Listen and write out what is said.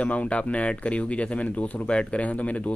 Amount आपने add करी होगी, जैसे मैंने 200 रुपये ऐड करे हैं तो मेरे 200।